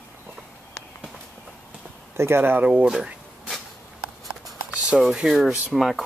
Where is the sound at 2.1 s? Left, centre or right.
Right.